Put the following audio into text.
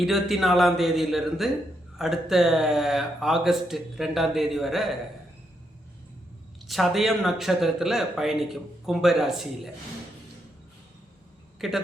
24ஆம் தேதியிலிருந்து அடுத்த ஆகஸ்ட் 2ஆம் தேதி வரை சதயம் நட்சத்திரத்தில் பயணிக்கும் கும்பராசியில். கிட்டத்தட்ட.